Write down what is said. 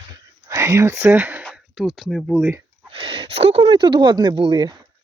І оце тут ми були. Скільки ми тут год не були?